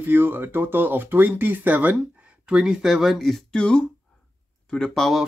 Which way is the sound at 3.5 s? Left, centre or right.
Centre.